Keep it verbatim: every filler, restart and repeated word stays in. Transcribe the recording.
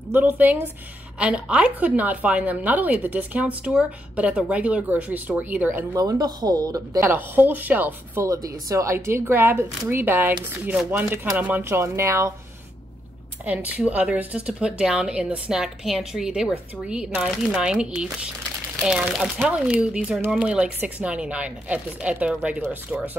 little things. And I could not find them, not only at the discount store, but at the regular grocery store either. And lo and behold, they had a whole shelf full of these. So I did grab three bags, you know, one to kind of munch on now and two others just to put down in the snack pantry. They were three ninety-nine each. And I'm telling you, these are normally like six ninety-nine at the, at the regular store. So